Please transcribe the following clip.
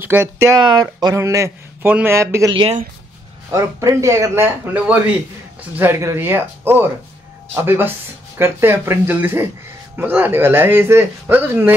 चुका है तैयार और हमने फ़ोन में ऐप भी कर लिया है और प्रिंट क्या करना है हमने वो भी डिसाइड कर लिया है। और अभी बस करते हैं प्रिंट जल्दी से, मज़ा आने वाला है इसे, मतलब कुछ नया।